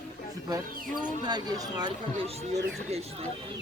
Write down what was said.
Süper. Süper geçti, harika geçti, yorucu geçti.